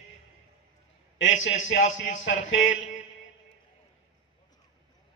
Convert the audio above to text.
ایسے سیاسی سرخیل۔